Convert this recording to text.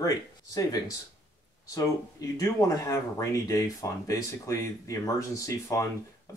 Great. Savings. So you do want to have a rainy day fund, basically the emergency fund.